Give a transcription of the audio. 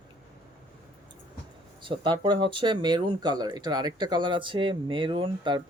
So তারপরে হচ্ছে maroon colour, এটার আরেকটা কালার আছে মেরুন। তারপর।